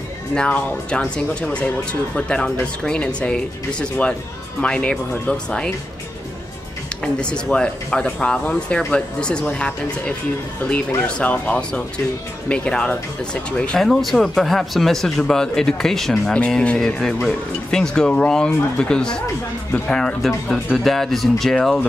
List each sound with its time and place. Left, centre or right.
0.3 s speech: centre
7.0 s speech: centre
13.7 s speech: centre